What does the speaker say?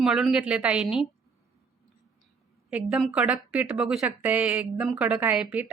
मळून घेतले ताईंनी. एकदम कडक पीठ बघू शकताय, एकदम कडक आहे पीठ.